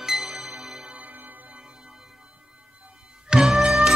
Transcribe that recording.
(no speech)